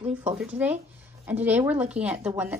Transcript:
Folder today, and today we're looking at the one that